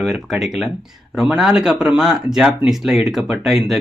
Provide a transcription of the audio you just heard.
வரவேற்பு கிடைக்கல. ரொம்ப நாளுக்கு அப்புறமா ஜாப்பனீஸில் எடுக்கப்பட்ட இந்த